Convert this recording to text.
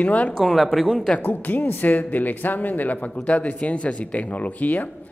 Continuar con la pregunta Q15 del examen de la Facultad de Ciencias y Tecnología.